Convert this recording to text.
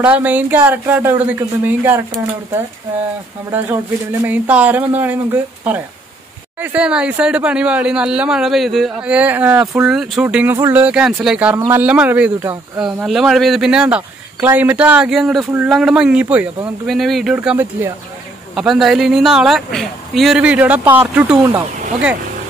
നമ്മുടെ മെയിൻ ക്യാരക്ടറായിട്ട് ഇവിടെ നിൽക്കുന്നത്, മെയിൻ ക്യാരക്ടറാണ് ഇവിടുത്തെ നമ്മുടെ ഷോർട്ട് ഫിലിമിലെ മെയിൻ താരം എന്ന് വേണമെങ്കിൽ നമുക്ക് പറയാം. നൈസായിട്ട് പണി പാളി, നല്ല മഴ പെയ്ത് ആകെ full shooting full ക്യാൻസലായി. കാരണം നല്ല മഴ പെയ്തു കേട്ടോ, നല്ല മഴ പെയ്ത്. പിന്നെ വേണ്ട ക്ലൈമറ്റ് ആകെ അങ്ങോട്ട് ഫുൾ അങ്ങോട്ട് മങ്ങിപ്പോയി. അപ്പൊ നമുക്ക് പിന്നെ വീഡിയോ എടുക്കാൻ പറ്റില്ല. അപ്പൊ എന്തായാലും ഇനി നാളെ ഈ ഒരു വീഡിയോയുടെ പാർട്ട് 2 ഉണ്ടാവും. ഓക്കെ.